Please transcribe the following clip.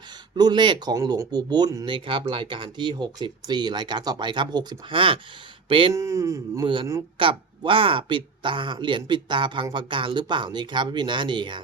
รุ่นเลขของหลวงปู่บุญนะครับ รายการที่ 64 รายการต่อไปครับ 65 เป็นเหมือนกับว่าปิดตาเหรียญปิดตาพังพการหรือเปล่านี่ครับพี่นะนี่ฮะ